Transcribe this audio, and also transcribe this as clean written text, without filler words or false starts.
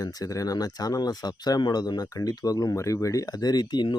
ಅನಿಸಿದರೆ ನನ್ನ ಚಾನಲ್ನ ಸಬ್ಸ್ಕ್ರೈಬ್ ಮಾಡೋದನ್ನು ಖಂಡಿತವಾಗ್ಲೂ ಮರಿಬೇಡಿ. ಅದೇ ರೀತಿ ಇನ್ನೂ.